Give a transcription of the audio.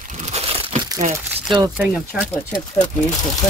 Got still a thing of chocolate chip cookies, which